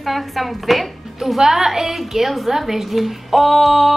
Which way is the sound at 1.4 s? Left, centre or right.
Centre.